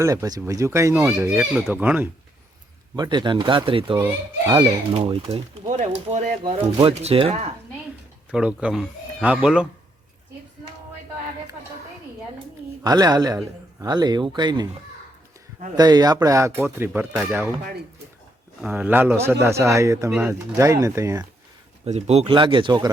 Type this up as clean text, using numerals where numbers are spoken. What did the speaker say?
હાલે, પછી બીજું કંઈ ન જોઈએ, એટલું તો ઘણું. બટેટાની કાતરી તો હાલે, ન હોય તો. ઉભો રે, ઉભો રે, ગરમ. ઊભો જ છે. થોડુંક આમ. હા, બોલો. ચિપ્સ ન હોય તો આ વેફર તો તૈરી હાલે નહીં. હાલે, હાલે, હાલે, હાલે, એવું કંઈ નહીં. તઈ આપણે આ કોથરી ભરતા જાવું. પાડી જ દે. લાલો સદા સહાય તમે જાય ને ત્યાં પછી ભૂખ લાગે છોકરા.